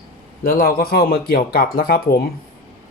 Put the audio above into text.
แล้วเราก็เข้ามาเกี่ยวกลับนะครับผม